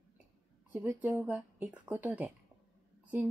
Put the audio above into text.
支部長が行くことで、新。